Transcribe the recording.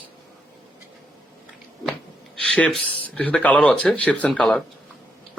Shapes, এটার সাথে কালারও আছে, shapes and colour.